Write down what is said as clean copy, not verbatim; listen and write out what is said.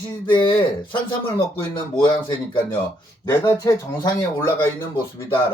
시대에 산삼을 먹고 있는 모양새니까요. 내가 최정상에 올라가 있는 모습이다.